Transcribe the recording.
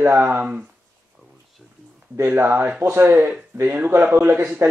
la esposa de Gianluca Lapadula, que es italiana.